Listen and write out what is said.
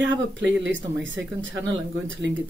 I have a playlist on my second channel. I'm going to link it